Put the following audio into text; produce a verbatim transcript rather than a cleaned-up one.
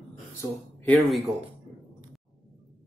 So here we go.